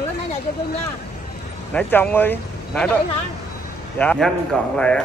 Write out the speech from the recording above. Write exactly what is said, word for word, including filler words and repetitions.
Lên nhà cho cưng nha. Nãy trong đi. Nãy đó. Hả? Dạ. Nhanh gọn lẹ.